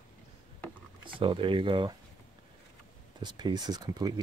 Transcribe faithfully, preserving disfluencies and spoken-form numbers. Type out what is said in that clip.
So there you go. This piece is completely